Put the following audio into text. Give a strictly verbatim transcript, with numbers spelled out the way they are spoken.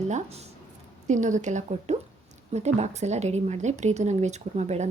ತಿನ್ನೋದಕ್ಕೆಲ್ಲ ಕೊಟ್ಟು ಮತ್ತು ಬಾಕ್ಸ್ ಎಲ್ಲ ರೆಡಿ ಮಾಡಿದೆ. ಪ್ರೀತು ನಂಗೆ ವೆಜ್ ಕುರ್ಮ ಬೇಡ.